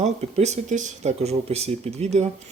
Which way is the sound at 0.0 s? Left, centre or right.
Right.